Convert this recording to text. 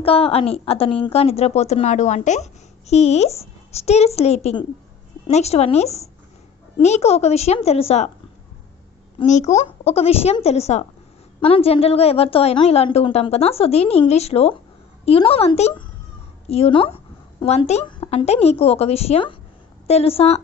ఇంకా అని, అతను ఇంకా నిద్రపోతున్నాడు అంటే he is still sleeping. Next one is నీకు ఒక విషయం తెలుసా? నీకు ఒక విషయం తెలుసా? మనం జనరల్గా ఎవరితో అయినా ఇలా అంటూ ఉంటాం కదా. సో దీన్ని ఇంగ్లీష్లో you know one thing, you know one thing అంటే నీకు ఒక విషయం తెలుసా.